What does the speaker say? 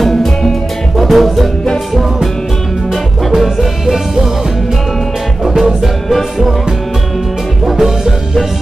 Pa poze m kesyon, pa poze m kesyon, pa poze m kesyon, pa poze m kesyon.